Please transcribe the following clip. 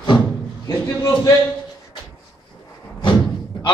निश्चित रूप से।